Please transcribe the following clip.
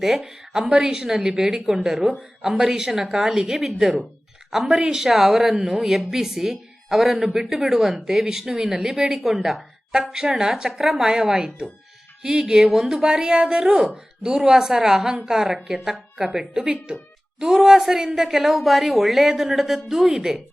ಅಂಬರೀಷನಲ್ಲಿ ಬೇಡಿಕೊಂಡರು. ಅಂಬರೀಷನ ಕಾಲಿಗೆ ಬಿದ್ದರು. ಅಂಬರೀಷ ಅವರನ್ನು ಎಬ್ಬಿಸಿ ಅವರನ್ನು ಬಿಟ್ಟು ಬಿಡುವಂತೆ ವಿಷ್ಣುವಿನಲ್ಲಿ ಬೇಡಿಕೊಂಡ. ತಕ್ಷಣ ಚಕ್ರ ಮಾಯವಾಯಿತು. ಹೀಗೆ ಒಂದು ಬಾರಿಯಾದರೂ ದೂರ್ವಾಸರ ಅಹಂಕಾರಕ್ಕೆ ತಕ್ಕ ಪೆಟ್ಟು ಬಿತ್ತು. ದೂರ್ವಾಸರಿಂದ ಕೆಲವು ಬಾರಿ ಒಳ್ಳೆಯದು ನಡೆದದ್ದೂ ಇದೆ.